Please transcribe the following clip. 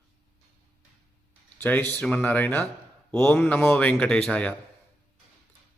Jai Srimannarayana. Om Namo Venkatesaya.